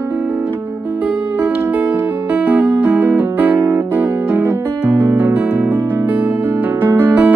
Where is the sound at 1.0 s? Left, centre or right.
Right.